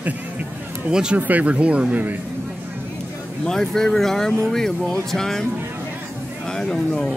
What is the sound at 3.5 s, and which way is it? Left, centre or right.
Speech, centre.